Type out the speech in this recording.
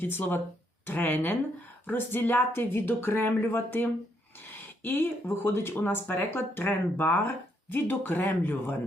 Від слова trennen – розділяти, відокремлювати. І виходить у нас переклад trennbar – відокремлюваний.